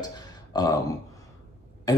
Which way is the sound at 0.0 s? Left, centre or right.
Centre.